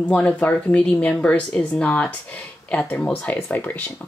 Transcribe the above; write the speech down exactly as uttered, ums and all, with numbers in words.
One of our community members is not at their most highest vibration.